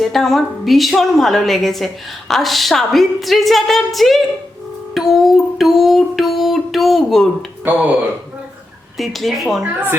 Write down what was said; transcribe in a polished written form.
এটা আমার ভীষণ ভালো লেগেছে। আর Sabitri Chatterjee too too too too good. খবর। তিতলির ফোন।